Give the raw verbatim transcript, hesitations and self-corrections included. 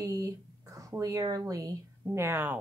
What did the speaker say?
See clearly now.